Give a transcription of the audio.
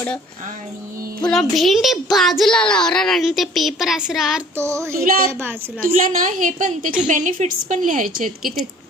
आणि पुन्हा भेंडी बाजूला लावणार आणि ते पेपर असणार तो हे ते बाजूला. तुला ना हे पण त्याचे बेनिफिट्स पण लिहायचे आहेत की ते.